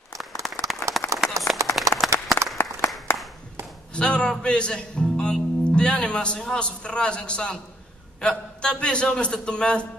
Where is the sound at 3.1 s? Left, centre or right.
Left.